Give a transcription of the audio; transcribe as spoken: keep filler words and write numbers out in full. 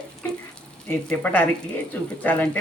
నేను తిప్పటానికి చూపించాలంటే.